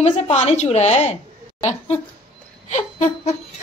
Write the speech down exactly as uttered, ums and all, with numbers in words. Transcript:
में से पानी चू रहा है।